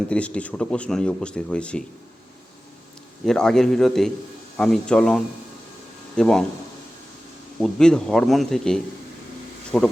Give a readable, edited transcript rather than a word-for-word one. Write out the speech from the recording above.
30টি ছোট প্রশ্ন নিয়ে উপস্থিত হয়েছি। এর আগের ভিডিওতে আমি চলন এবং উদ্ভিদ হরমোন থেকে ছোট।